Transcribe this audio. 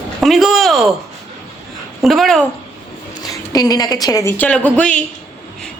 আমি গো উঠে পড়ো, টিনটিনাকে ছেড়ে দিই। চলো গুগুই।